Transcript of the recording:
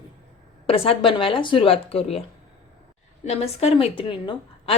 प्रसाद बनवायला सुरुवात करूया. नमस्कार मैत्रिणींनो, आज